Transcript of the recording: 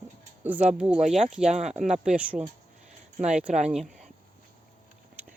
Забула як, я напишу на екрані.